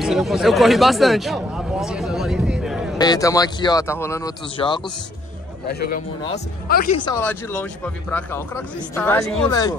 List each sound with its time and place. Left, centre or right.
0.0 s speech: centre
3.0 s speech: centre
5.7 s a man's voice: left
7.0 s speech: centre